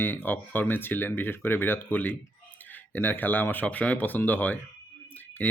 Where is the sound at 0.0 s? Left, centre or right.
Left.